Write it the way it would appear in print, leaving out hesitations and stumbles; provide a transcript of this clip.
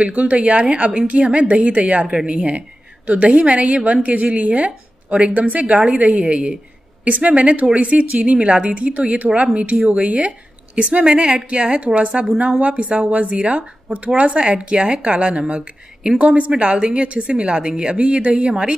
बिल्कुल तैयार हैं। अब इनकी हमें दही तैयार करनी है। तो दही मैंने ये 1 kg ली है और एकदम से गाढ़ी दही है ये। इसमें मैंने थोड़ी सी चीनी मिला दी थी तो ये थोड़ा मीठी हो गई है। इसमें मैंने ऐड किया है थोड़ा सा भुना हुआ पिसा हुआ ज़ीरा और थोड़ा सा ऐड किया है काला नमक। इनको हम इसमें डाल देंगे, अच्छे से मिला देंगे। अभी ये दही हमारी